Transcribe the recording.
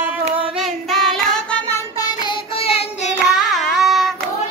గోవింద లోకమంత నీకు ఎంగిలా.